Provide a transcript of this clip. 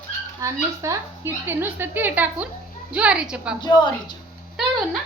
आणि नुसतं हे नुसतं तीळ टाकून ज्वारीचे पापड. ज्वारीचे. तळून ना.